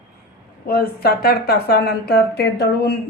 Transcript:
व 7-8 तासानंतर ते दळून.